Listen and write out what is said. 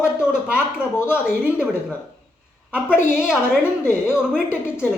கோபத்தோடு பார்க்கிற போது அதை எரிந்து விடுகிறது. அப்படியே அவர் எழுந்து ஒரு வீட்டுக்கு செல்கிறார்.